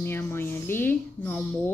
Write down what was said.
Minha mãe ali no almoço.